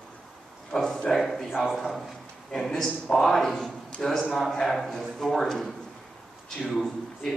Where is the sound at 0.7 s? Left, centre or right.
Centre.